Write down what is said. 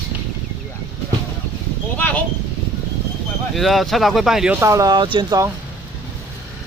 500块。你的蔡大贵帮你留到了，建中。